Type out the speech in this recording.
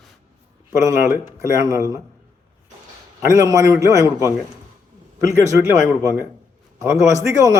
பிறந்த நாள், கல்யாண நாள்னா அனில் அம்பானி வீட்லேயும் வாங்கி கொடுப்பாங்க, பில்கேட்ஸ் வீட்லேயும் வாங்கி கொடுப்பாங்க. அவங்க வசதிக்கு அவங்க.